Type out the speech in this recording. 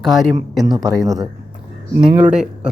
കാര്യം എന്ന് പറയുന്നത് നിങ്ങളുടെ